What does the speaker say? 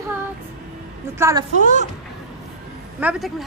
نطلع لفوق. ما بدك من.